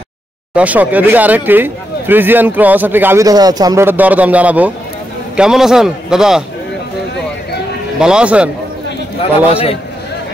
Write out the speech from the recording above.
দর্শক, এদিকে আরেকটি ফ্রিজিয়ান ক্রস একটি গাভী দেখা যাচ্ছে, আমরা এটা দরদাম জানাবো। কেমন আছেন দাদা? ভালো আছেন? ভালো আছেন।